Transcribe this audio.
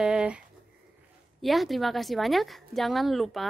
Ya, terima kasih banyak. Jangan lupa.